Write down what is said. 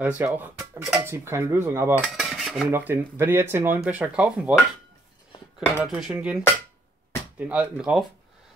Das ist ja auch im Prinzip keine Lösung, aber wenn ihr jetzt den neuen Becher kaufen wollt, könnt ihr natürlich hingehen, den alten drauf.